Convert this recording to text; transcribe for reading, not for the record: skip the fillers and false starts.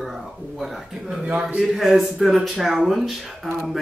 Out what I can do. It has been a challenge.